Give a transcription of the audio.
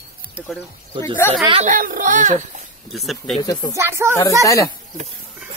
Joseph, take this.